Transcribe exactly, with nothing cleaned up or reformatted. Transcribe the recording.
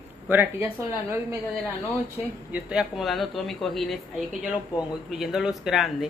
Por aquí ya son las nueve y media de la noche. Yo estoy acomodando todos mis cojines. Ahí es que yo lo pongo, incluyendo los grandes.